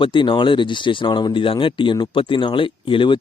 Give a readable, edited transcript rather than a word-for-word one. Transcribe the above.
34 registration ஆன வண்டி தாங்க. TN 34.